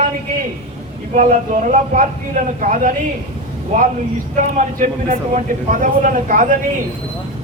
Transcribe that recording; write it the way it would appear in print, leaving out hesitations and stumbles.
ఇవాళ దొరల పార్టీలను కాదని, వాళ్ళు ఇస్తామని చెప్పినటువంటి పదవులను కాదని.